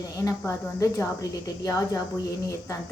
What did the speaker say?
ಏನಪ್ಪ ಅದು ಅಂದರೆ ಜಾಬ್ ರಿಲೇಟೆಡ್, ಯಾವ ಜಾಬು ಏನು ಎತ್ತ ಅಂತ.